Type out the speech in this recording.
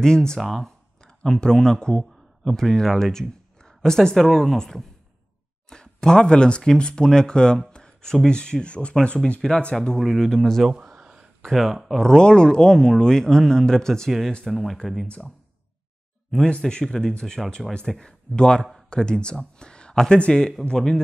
Credința împreună cu împlinirea legii. Ăsta este rolul nostru. Pavel, în schimb, spune că, spune sub inspirația Duhului lui Dumnezeu, că rolul omului în îndreptățire este numai credința. Nu este și credință și altceva, este doar credința. Atenție, vorbim